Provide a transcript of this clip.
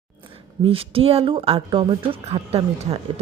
মিষ্টি আলু আর টমেটোর খাট্টা মিঠা, এটা।